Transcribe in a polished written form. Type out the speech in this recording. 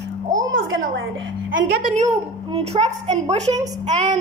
Almost gonna land. And get the new trucks and bushings and.